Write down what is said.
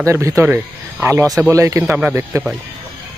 আমাদের ভিতরে আলো আছে বলেই কিন্তু আমরা দেখতে পাই।